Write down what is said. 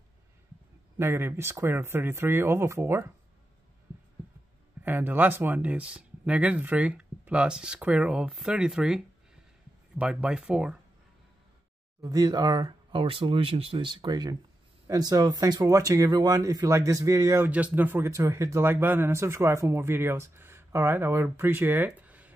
Negative square of 33 over 4. And the last one is negative 3 plus square root of 33 divided by 4. So these are our solutions to this equation. And so thanks for watching, everyone. If you like this video, just don't forget to hit the like button and subscribe for more videos. All right, I would appreciate it.